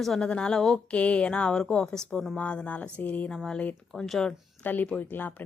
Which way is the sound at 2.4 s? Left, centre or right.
Left.